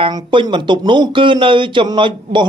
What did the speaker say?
ងពេញបន្ទប់នោះ គឺនៅចំណុចបោះ។